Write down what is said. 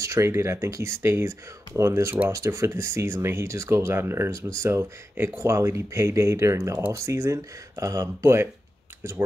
Traded. I think he stays on this roster for this season and he just goes out and earns himself a quality payday during the offseason. But it's